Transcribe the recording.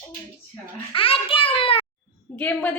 अच्छा. गेममध्ये.